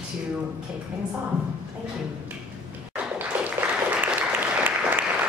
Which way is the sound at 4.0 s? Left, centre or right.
Right.